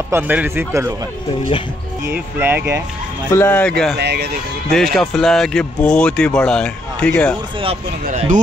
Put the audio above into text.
आपको अंदर ही रिसीव कर लूँ मैं। ये फ्लैग है, फ्लैग है, देश का फ्लैग, ये बहुत ही बड़ा है, ठीक है। दूर से आपको नजर आएगा।